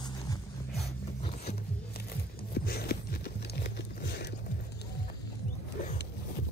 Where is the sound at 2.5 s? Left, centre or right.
Left.